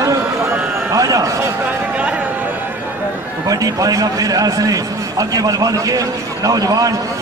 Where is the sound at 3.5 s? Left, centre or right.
Right.